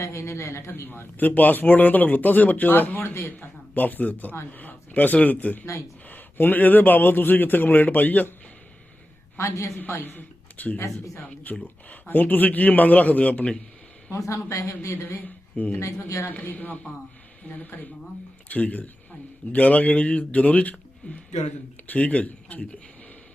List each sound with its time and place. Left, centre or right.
0.0 s a man's voice: left
0.7 s speech: left
9.4 s a man's voice: left
9.7 s a man's voice: left
10.8 s speech: left
11.6 s speech: left
14.1 s a man's voice: left
15.2 s speech: left
15.8 s speech: left
16.3 s a man's voice: left